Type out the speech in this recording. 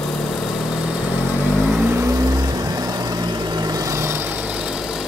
(no speech)